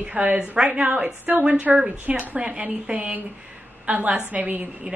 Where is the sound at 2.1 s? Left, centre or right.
Right.